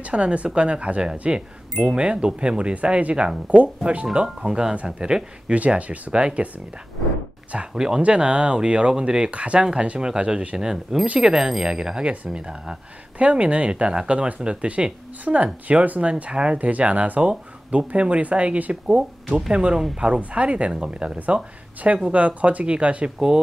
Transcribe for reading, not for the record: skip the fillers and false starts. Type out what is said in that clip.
실천하는 습관을 가져야지 몸에 노폐물이 쌓이지가 않고 훨씬 더 건강한 상태를 유지하실 수가 있겠습니다. 자, 우리 언제나 우리 여러분들이 가장 관심을 가져주시는 음식에 대한 이야기를 하겠습니다. 태음인은 일단 아까도 말씀드렸듯이 순환, 기혈순환이 잘 되지 않아서 노폐물이 쌓이기 쉽고 노폐물은 바로 살이 되는 겁니다. 그래서 체구가 커지기가 쉽고